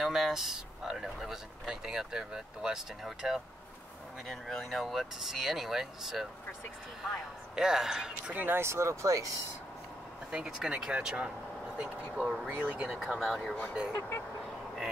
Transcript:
Snowmass, I don't know, there wasn't anything up there but the Westin Hotel. We didn't really know what to see anyway, so. For 16 miles. Yeah, pretty nice little place. I think it's gonna catch on. I think people are really gonna come out here one day.